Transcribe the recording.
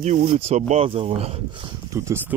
И улица Базовая. Тут